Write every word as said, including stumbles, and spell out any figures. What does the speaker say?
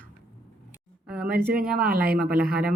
മരിച്ചു കഴിഞ്ഞാൽ വാലായ്മ പലഹാരം.